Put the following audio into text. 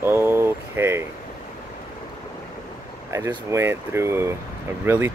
Okay. I just went through a really